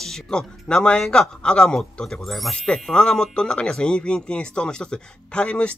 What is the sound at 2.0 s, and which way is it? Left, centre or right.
Speech, centre.